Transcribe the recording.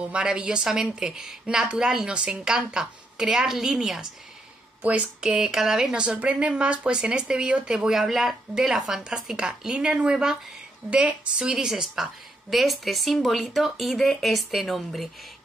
Maravillosamente natural y nos encanta crear líneas pues que cada vez nos sorprenden más, pues en este vídeo te voy a hablar de la fantástica línea nueva de Swedish Spa, de este simbolito y de este nombre.